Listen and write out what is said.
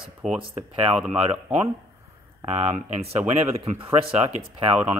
Supports that power the motor on. And so whenever the compressor gets powered on